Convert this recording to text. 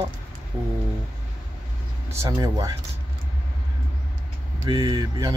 و 901 يعني.